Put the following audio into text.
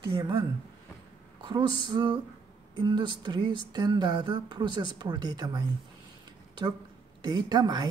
CISDM은 Cross Industry Standard Process for Data Mining, 즉 데이터.